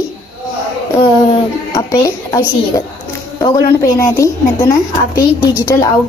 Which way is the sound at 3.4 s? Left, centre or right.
Centre.